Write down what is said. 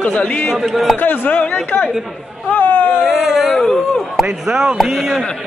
Lucas ali, Caiozão, e aí, Caio? Oh! Lenzão, Vinho.